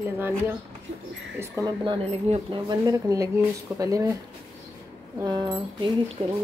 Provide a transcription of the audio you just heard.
Lasagne इसको मैं बनाने लगी हूँ, अपने ओवन में रखने लगी हूँ। इसको पहले मैं प्री हीट करूँगी।